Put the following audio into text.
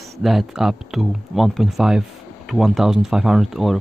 that up to 1.5 to 1500 or